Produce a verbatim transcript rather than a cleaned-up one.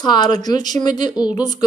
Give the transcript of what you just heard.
Sarı gül kimidir, ulduz.